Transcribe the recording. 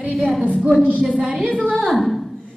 Ребята, сколько я зарезала?